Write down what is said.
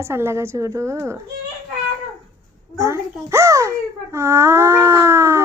చల్లగా చూడు.